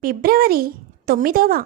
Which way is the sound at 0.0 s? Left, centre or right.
Right.